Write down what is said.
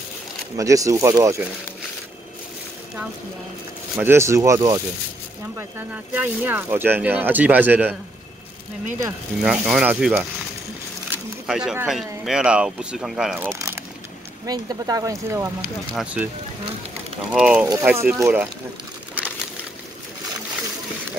买这食物花多少钱呢？烧起来。买这些食物花多少钱？ 230啊，加饮料。哦，加饮料。啊，鸡排谁的？妹妹的。你拿，赶快拿去吧。拍一下，看没有啦，我不吃看看啦，我。没，你这么大块，你吃得完吗？你看吃。然后我拍吃播了。